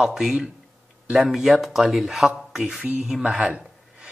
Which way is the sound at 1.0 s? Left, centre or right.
Right.